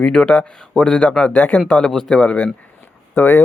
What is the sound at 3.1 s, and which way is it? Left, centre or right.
Speech, left.